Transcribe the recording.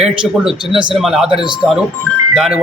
ప్రేక్షకులు చిన్న సినిమాలు ఆదరిస్తారు. దాని.